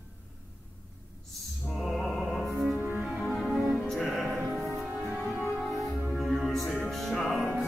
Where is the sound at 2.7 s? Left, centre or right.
Right.